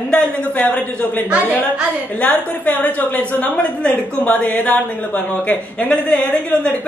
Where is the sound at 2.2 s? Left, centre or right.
Left.